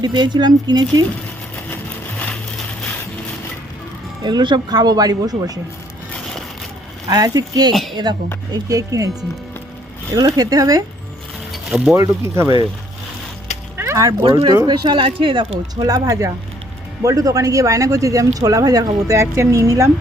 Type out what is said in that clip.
পেয়েছিলাম, কিনেছি। এগুলো সব খাবো বাড়ি বসে বসে। আর আছে কেক, এ দেখো এই কেক কিনেছি, এগুলো খেতে হবে। বল্টু কি খাবে? আর বল্টুর স্পেশাল আছে দেখো ছোলা ভাজা। বল্টু দোকানে গিয়ে বায়না করছে যে আমি ছোলা ভাজা খাবো, তো এক চার নিয়ে নিলাম।